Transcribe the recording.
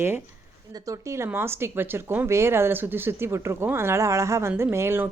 இந்த தொட்டியில் மாஸ்டிக் வச்சுருக்கோம். வேர் அதில் சுற்றி சுற்றி விட்டுருக்கோம். அதனால் அழகாக வந்து மேல் நோக்கி.